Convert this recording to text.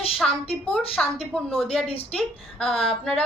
Shantipur, Shantipur Nadia district. আপনারা।